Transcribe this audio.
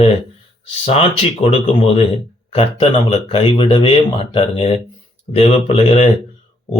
சாட்சி கொடுக்கும்போது கர்த்தர் நம்மளை கைவிடவே மாட்டாருங்க. தேவ பிள்ளைகளே.